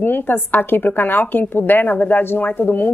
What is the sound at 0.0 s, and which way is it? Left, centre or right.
A woman's voice, left.